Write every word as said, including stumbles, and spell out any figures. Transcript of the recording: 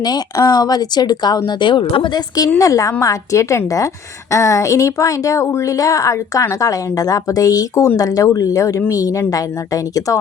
വലിച്ചെടുക്കാവുന്നതേ ഉള്ളൂ. അപ്പോൾ ദേ സ്കിന്നെല്ലാം മാറ്റിയിട്ടുണ്ട്. ഇനിയിപ്പോൾ അതിന്റെ ഉള്ളിലെ അഴുക്കാണ് കളയേണ്ടത്. അപ്പോൾ ദേ ഈ കൂന്തലിന്റെ ഉള്ളിൽ ഒരു മീനുണ്ടായിരുന്നു കേട്ടോ. എനിക്ക്.